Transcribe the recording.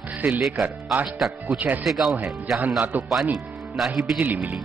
से लेकर आज तक कुछ ऐसे गांव हैं जहां ना तो पानी ना ही बिजली मिली।